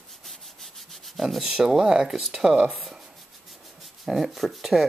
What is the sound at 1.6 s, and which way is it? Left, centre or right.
Speech, centre.